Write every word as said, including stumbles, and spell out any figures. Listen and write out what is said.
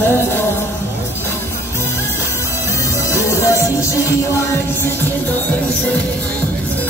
如果心是一汪人世间的浑水。